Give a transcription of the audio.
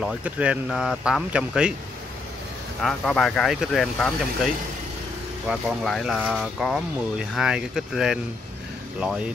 Loại kích ren 800 kg. Đó, có 3 cái kích ren 800 kg và còn lại là có 12 cái kích ren loại.